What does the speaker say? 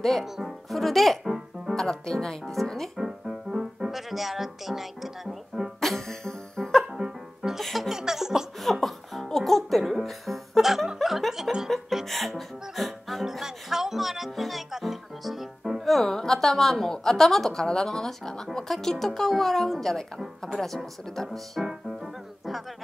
でフルで洗っていないんですよね。フルで洗っていないって何？怒ってる？何、顔も洗ってないかって話？うん、頭と体の話かな。まあ、きっと顔を洗うんじゃないかな。歯ブラシもするだろうし。うん、歯ブラ